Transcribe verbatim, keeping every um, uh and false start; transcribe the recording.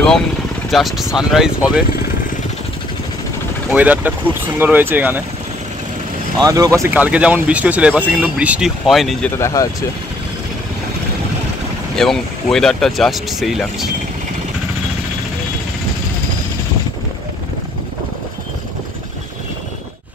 এবং just sunrise হবে। ওয়েদারটা খুব সুন্দর হয়েছে এখানে। আমাদের ওপাশে কালকে যেমন বৃষ্টি হয়েছিল, এপাশে কিন্তু বৃষ্টি হয়নি যেটা দেখা যাচ্ছে, এবং ওয়েদারটা জাস্ট সেই লাগছে।